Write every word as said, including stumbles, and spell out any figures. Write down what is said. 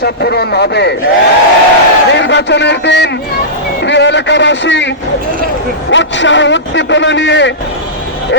পূরণ হবে। নির্বাচনের দিন প্রিয় এলাকাবাসী, উৎসাহ উদ্দীপনা নিয়ে।